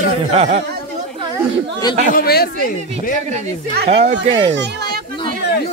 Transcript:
Él dijo verde. Verde. Ok.